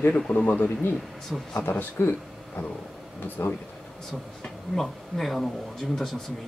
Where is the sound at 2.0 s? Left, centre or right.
Left.